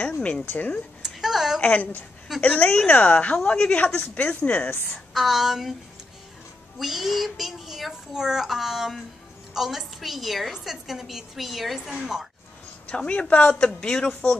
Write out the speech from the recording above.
Minton. Hello. And Elena, how long have you had this business? We've been here for almost 3 years. It's going to be 3 years in March. Tell me about the beautiful